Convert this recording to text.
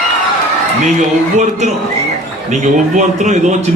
நீங்க ஒவ்வொருத்தரும் ஏதோ சின்ன.